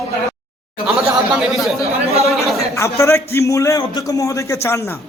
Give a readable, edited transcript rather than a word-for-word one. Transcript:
আমাকে হাত ভাঙিয়ে দিছে। আপনারা কি মূলে অধ্যক্ষ মহোদয়কে চান না?